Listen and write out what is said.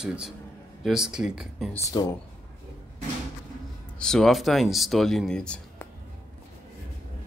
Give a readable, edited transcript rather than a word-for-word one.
Just click install. So after installing it,